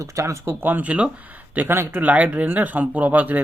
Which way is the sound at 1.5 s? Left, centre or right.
Right.